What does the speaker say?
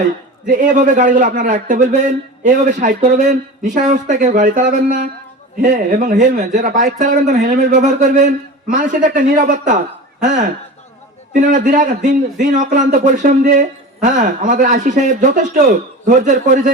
যে এভাবে গাড়িগুলো আপনারা রাখতে বলবেন, এভাবে সাইড করবেন, নেশা অবস্থায় কেউ গাড়ি চালাবেন না। হ্যাঁ, এবং হেলমেট, যারা বাইক চালাবেন তারা হেলমেট ব্যবহার করবেন। মানুষের একটা নিরাপত্তা। হ্যাঁ, তিনারা দিন দিন অক্লান্ত পরিশ্রম দিয়ে, হ্যাঁ, আমাদের আশি সাহেব যথেষ্ট ধৈর্যের পরিচয়।